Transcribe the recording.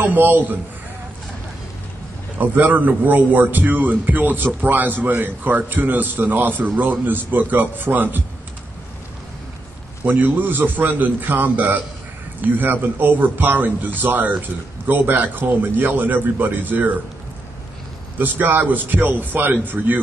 Mauldin, a veteran of World War II and Pulitzer Prize-winning cartoonist and author, wrote in his book Up Front, "When you lose a friend in combat, you have an overpowering desire to go back home and yell in everybody's ear, this guy was killed fighting for you.